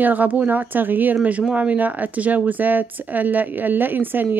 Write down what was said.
يرغبون تغيير مجموعة من التجاوزات اللا إنسانية.